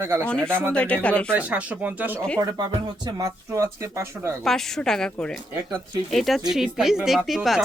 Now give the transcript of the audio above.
অনেক সুন্দর একটা কালেকশন। প্রায় 750, অফারে পাবেন হচ্ছে মাত্র আজকে 500 টাকা করে। 500 টাকা করে। একটা থ্রি পিস, এটা থ্রি পিস দেখতেই পাচ্ছেন।